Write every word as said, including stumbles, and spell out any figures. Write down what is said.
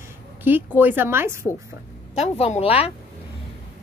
Que coisa mais fofa. Então, vamos lá?